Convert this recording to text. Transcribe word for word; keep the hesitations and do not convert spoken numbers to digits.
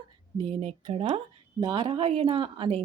నేనెక్కడా, నారాయణ అనే.